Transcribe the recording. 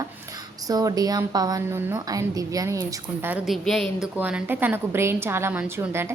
So డియామ్ Pawan and దివ్యని ఎంచుకుంటారు. దివ్య ఎందుకు అని అంటే తనకు బ్రెయిన్ చాలా మంచిగా ఉంటుంది. అంటే.